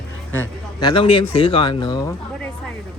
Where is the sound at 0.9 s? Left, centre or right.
Centre.